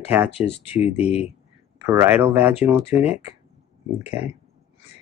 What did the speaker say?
Attaches to the parietal vaginal tunic, okay.